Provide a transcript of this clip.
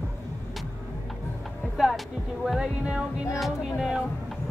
Esa chichi huele guineo, guineo, guineo.